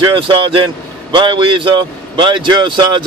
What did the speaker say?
Drill Sergeant. Bye, Weasel. Bye, Drill Sergeant.